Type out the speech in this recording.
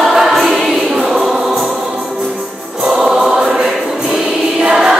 Camino, porque tu día.